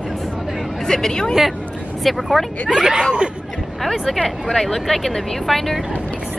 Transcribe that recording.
Is it videoing? Is it recording? I always look at what I look like in the viewfinder.